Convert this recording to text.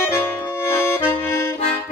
(no speech)